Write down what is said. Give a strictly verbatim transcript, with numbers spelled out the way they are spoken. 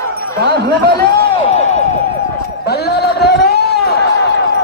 Baahubali Ballala Deva.